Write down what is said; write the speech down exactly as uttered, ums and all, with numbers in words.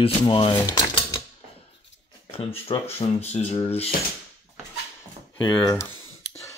Use my construction scissors here.